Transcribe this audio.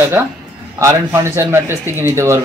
টাকা। আর N furniture mattress থেকে নিতে পারবেন।